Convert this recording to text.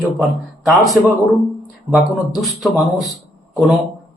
পান তার সেবা করুন, বা কোনো দুস্থ মানুষ, কোনো